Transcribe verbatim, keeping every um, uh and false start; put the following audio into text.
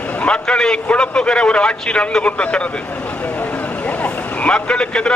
மக்களை குழப்புகிற ஒரு ஆட்சி நடந்து கொண்டிருக்கிறது. மக்களுக்கு எதிராக.